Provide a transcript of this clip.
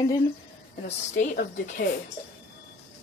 In a state of decay.